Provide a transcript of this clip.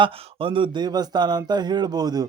ಒಂದು ದೇವಸ್ಥಾನ ಅಂತ ಹೇಳ್ಬೋದು.